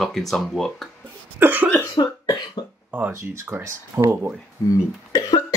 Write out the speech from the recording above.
Clock in some work. Oh, Jesus Christ. Oh boy. Me.